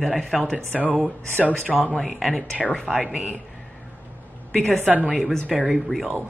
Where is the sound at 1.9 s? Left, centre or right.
Centre.